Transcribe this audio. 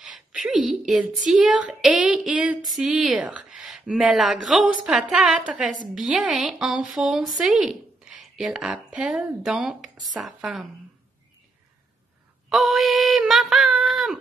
Puis il tire et il tire, mais la grosse patate reste bien enfoncée. Il appelle donc sa femme. Ohé, ma femme!